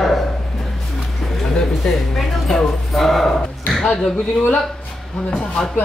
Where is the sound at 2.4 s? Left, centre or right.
Centre.